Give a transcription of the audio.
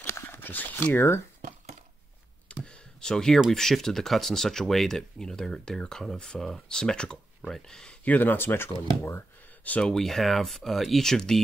which is here. So here we've shifted the cuts in such a way that, you know, they're kind of symmetrical, right? Here they're not symmetrical anymore. So we have each of